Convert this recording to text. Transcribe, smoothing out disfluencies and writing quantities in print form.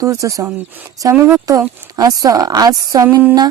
तूच स्वामी. स्वामी भक्त, आज स्वामींना.